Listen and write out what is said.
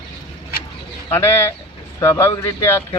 અને સ્વાભાવિક રીતે આ.